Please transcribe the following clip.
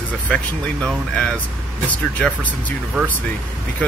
Is affectionately known as Mr. Jefferson's University because